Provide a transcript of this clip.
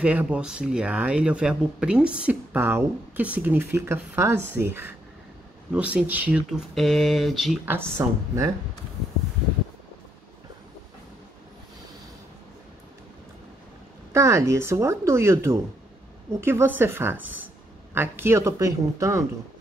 Verbo auxiliar, ele é o verbo principal que significa fazer, no sentido de ação, né? Thales, what do you do? O que você faz? Aqui eu tô perguntando.